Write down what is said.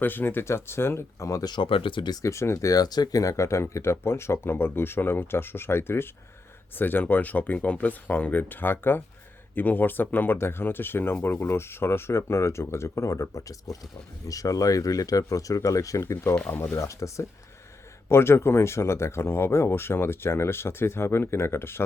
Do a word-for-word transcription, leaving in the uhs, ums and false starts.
এসে নিতে চাচ্ছেন, আমাদের শপ অ্যাড্রেসের ডিসক্রিপশনে দেওয়া আছে। কেনাকাটা and getup point, shop number দুইশো এবং চারশো সাঁত্রিশ, Shezan point shopping complex, Farmgate, Dhaka. Imo WhatsApp number দেখানো হচ্ছে, সেই নম্বরগুলো সরাসরি আপনারা যোগাযোগ করে অর্ডার পারচেস করতে পারবেন ইনশাল্লাহ। এই রিলেটেড প্রচুর কালেকশন কিন্তু আমাদের আসতেছে, পর্যায়ক্রমে ইনশাল্লাহ দেখানো হবে। অবশ্যই আমাদের চ্যানেলের সাথেই থাকবেন, কেনাকাটার সাথে।